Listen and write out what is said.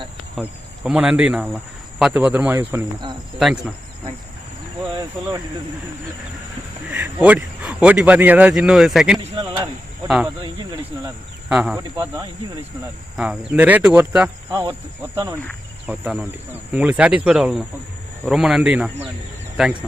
Okay, ரொம்ப நன்றிண்ணா. எல்லாம் பார்த்து பத்திரமா யூஸ் பண்ணிக்கண்ணா. தேங்க்ஸ்ண்ணா. Thanks. ரொம்ப சொல்ல வேண்டியது. ஓட்டி ஓட்டி பார்த்தீங்க, ஏதாவது சின்ன ஒரு செகண்ட். கண்டிஷன்லாம் நல்லா இருக்கு. ஓட்டி பார்த்தோம், இன்ஜின் கண்டிஷன் நல்லா இருக்கு. ஓட்டி பார்த்தோம், இன்ஜின் கண்டிஷன் நல்லா இருக்கு. ஆ, இந்த ரேட்டுக்கு ஒர்த்தா? ஆ, ஒர்த்து, ஒர்த்தான வண்டி. ஒர்த்தான வண்டி. உங்களுக்கு சாட்டிஸ்ஃபைடு அவ்வளோதான். ரொம்ப நன்றிண்ணா. ரொம்ப நன்றி. தேங்க்ஸ்ண்ணா.